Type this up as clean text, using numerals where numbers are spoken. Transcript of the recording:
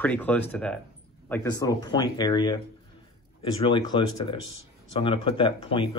Pretty close to that. Like this little point area is really close to this. So I'm going to put that point.